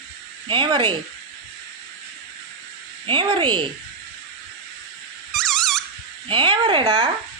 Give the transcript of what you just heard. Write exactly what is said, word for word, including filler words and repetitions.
ഏ പറയ്, ഏ പറയ്, ഏ പറയടാ.